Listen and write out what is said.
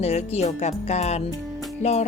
นอเกี่ยวกับการล่อ